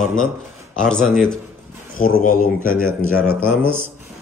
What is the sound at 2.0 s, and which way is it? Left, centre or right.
Speech, left.